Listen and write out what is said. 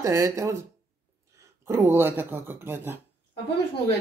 Это вот круглая такая какая-то. А помнишь, мы